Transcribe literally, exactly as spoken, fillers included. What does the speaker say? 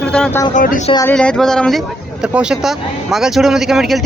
मित्रांनो, चांगल्या क्वालिटी शेळ्या आलेल्या आहेत बाजारामध्ये. तर पाहू शकता, मागील व्हिडिओमध्ये कमेंट केली.